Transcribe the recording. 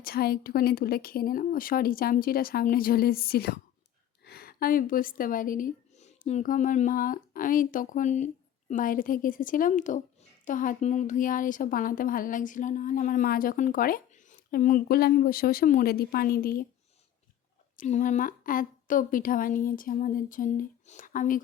ছাই একটুখানি তুলে খেয়ে নিলাম। ও সরি, চামচিটা সামনে চলে এসেছিলো, আমি বুঝতে পারিনি। আমার মা, আমি তখন বাইরে থেকে এসেছিলাম তো হাত মুখ ধুয়ে আর এসব বানাতে ভালো লাগছিলো না। আর আমার মা যখন করে, ওই মুখগুলো আমি বসে বসে মুড়ে দিই পানি দিয়ে। আমার মা এত পিঠা বানিয়েছে আমাদের জন্যে। আমি।